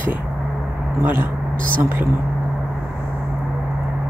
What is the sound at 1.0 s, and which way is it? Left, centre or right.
Speech, right.